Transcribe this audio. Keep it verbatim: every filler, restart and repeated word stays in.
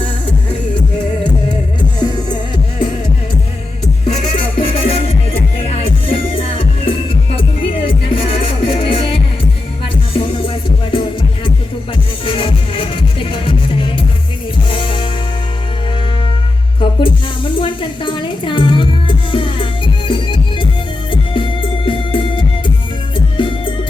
เด้อ ขอบคุณกำลังใจจากใจอายทุกคนค่ะ ขอบคุณพี่เอิญนะคะ ขอบคุณแม่แม่ๆบ้านฮักของน้องวัดสุวรรณบ้านฮักทุกๆบ้านฮักที่เราค่ะเป็นกำลังใจให้ค่ะที่นี้ก็แล้วกันค่ะ ขอบคุณค่ะม้วนๆกันต่อเลยจ้า